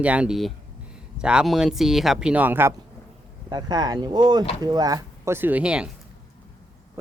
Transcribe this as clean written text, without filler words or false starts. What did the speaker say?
อย่างดี34,000ครับพี่น้องครับ ราคานี่โอ้ยถือว่าพอซื้อแห้ง